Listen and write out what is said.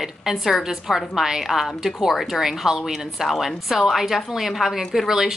And served as part of my decor during Halloween and Samhain. So I definitely am having a good relationship.